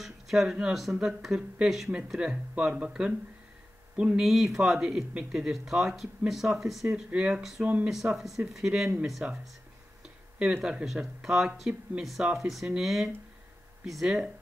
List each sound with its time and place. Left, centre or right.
0.0 s speech: centre
4.2 s speech: centre
7.9 s speech: centre